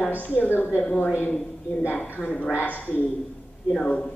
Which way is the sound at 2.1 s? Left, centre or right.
Left.